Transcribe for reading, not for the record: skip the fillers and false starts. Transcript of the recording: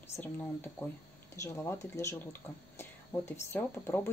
Все равно он такой тяжеловатый для желудка. Вот и все. Попробуйте.